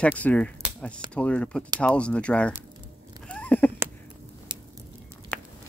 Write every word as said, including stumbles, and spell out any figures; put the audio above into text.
Texted her. I told her to put the towels in the dryer.